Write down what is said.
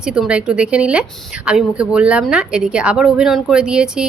তোমরা একটু দেখে নিলে, আমি মুখে বললাম না। এদিকে আবার ওভেন অন করে দিয়েছি।